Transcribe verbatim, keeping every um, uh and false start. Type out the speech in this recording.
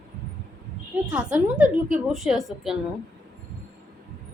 তুমি খাঁচার মধ্যে ঢুকে বসে আছো কেন?